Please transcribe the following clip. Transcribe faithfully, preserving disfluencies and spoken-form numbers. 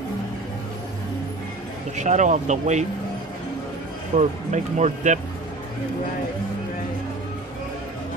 The shadow of the wave for make more depth. Right, right.